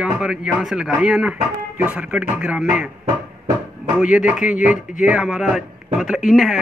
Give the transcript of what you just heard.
यहाँ से लगाए हैं ना, जो सर्किट की ग्रामें हैं वो ये देखें, ये हमारा मतलब इन है।